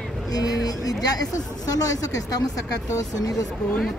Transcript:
Y ya eso, solo eso que estamos acá todos unidos por un